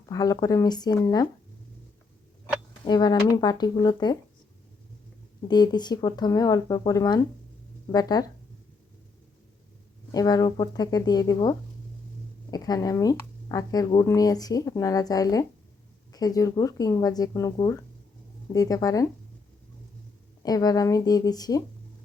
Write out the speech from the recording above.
ভালো করে মিশিয়ে নিলাম। এবার আমি বাটিগুলোতে দিয়ে দিচ্ছি প্রথমে অল্প পরিমাণ ব্যাটার। এবার উপর থেকে দিয়ে দিব, এখানে আমি আখের গুড় নিয়েছি, আপনারা চাইলে খেজুর গুড় কিংবা যে কোনো গুড় দিতে পারেন। এবার আমি দিয়ে দিচ্ছি।